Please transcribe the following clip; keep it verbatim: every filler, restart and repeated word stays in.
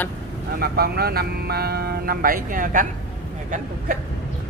À, mặt bông nó năm năm bảy cánh, cánh cũng khích.